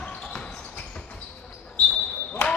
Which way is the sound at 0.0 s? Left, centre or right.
Left.